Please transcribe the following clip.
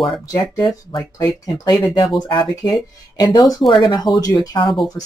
are objective, like can play the devil's advocate, and those who are going to hold you accountable for